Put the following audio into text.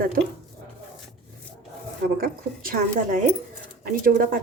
जातो. हा बघा, खूप छान झाला आहे. आणि जेवढा